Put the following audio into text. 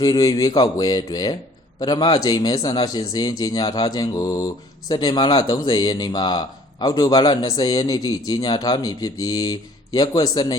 ထွေထွေရွေးကောက်ပွဲအတွက် ပထမအကြိမ် မဲဆန္ဒရှင်စာရင်း ကြေညာထားခြင်းကို စက်တင်ဘာလ 30 ရက်နေ့မှ အောက်တိုဘာလ 20 ရက်နေ့ထိ ကြေညာထားမည်ဖြစ်ပြီး ရပ်ကွက် 12။